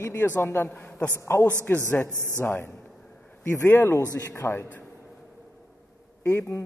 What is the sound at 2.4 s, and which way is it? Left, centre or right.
A woman's voice, left.